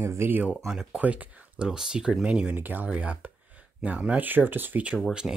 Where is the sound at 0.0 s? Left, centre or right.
Right.